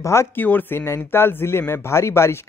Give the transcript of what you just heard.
विभाग की ओर से नैनीताल जिले में भारी बारिश।